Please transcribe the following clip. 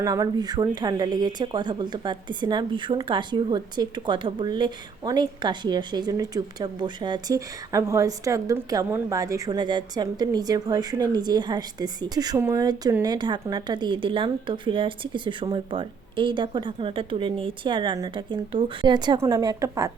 আমার ভীষণ ঠান্ডা লেগেছে, কথা বলতে পারতেছি না, ভীষণ কাশি হচ্ছে, একটু কথা বললে অনেক কাশি আসে, এই জন্য চুপচাপ বসে আছি। আর ভয়েসটা একদম কেমন বাজে শোনা যাচ্ছে, আমি তো নিজের ভয়েস শুনে নিজেই হাসতেছি। কিছু সময়ের জন্য ঢাকনাটা দিয়ে দিলাম, তো ফিরে আসছি কিছু সময় পর। এই দেখো ঢাকনাটা তুলে নিয়েছি আর রান্নাটা কিন্তু আচ্ছা। এখন আমি একটা পাত্র।